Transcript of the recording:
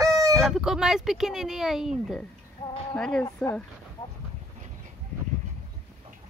Ela ficou mais pequenininha ainda. Olha só.